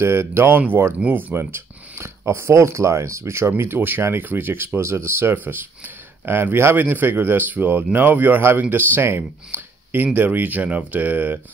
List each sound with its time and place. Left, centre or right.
0.0 s speech: right